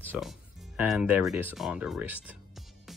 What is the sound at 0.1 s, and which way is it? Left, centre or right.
Speech, centre.